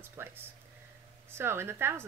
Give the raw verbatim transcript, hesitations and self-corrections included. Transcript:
Place. So in the thousands.